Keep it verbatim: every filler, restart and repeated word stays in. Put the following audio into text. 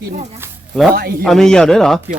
เหรอเอามีเหยี่ยวด้วยเหรอ